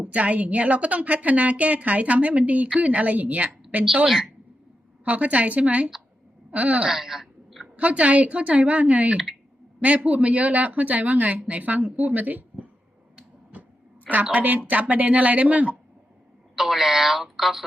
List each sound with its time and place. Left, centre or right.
0.0 s a woman's voice: right
4.0 s a woman's voice: centre
5.0 s a woman's voice: right
6.8 s a sound: centre
7.8 s a woman's voice: right
14.1 s speech: right
16.6 s speech: centre